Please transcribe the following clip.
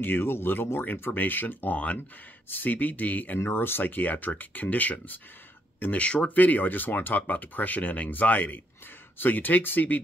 You a little more information on CBD and neuropsychiatric conditions. In this short video, I just want to talk about depression and anxiety. So you take CBD.